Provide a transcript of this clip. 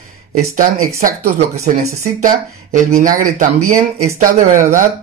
Están exactos lo que se necesita. El vinagre también está de verdad.